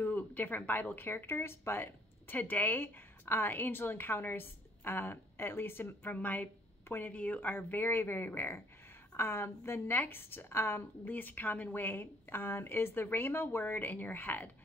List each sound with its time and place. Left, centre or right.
0.0 s a sound: left
0.9 s speech: left
11.1 s speech: left